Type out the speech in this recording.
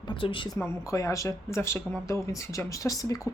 Bardzo mi się z mamą kojarzy. Zawsze go mam w domu, więc stwierdziłam, że też sobie kupię.